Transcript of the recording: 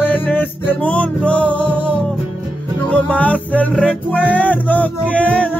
En este mundo, no más el recuerdo queda.